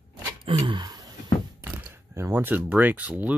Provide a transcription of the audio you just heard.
And once it breaks loose,